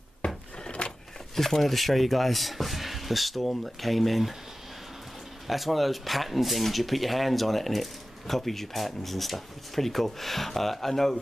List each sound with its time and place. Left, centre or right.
0.2 s wood: left
0.7 s vehicle: left
1.3 s speech: centre
5.5 s speech: centre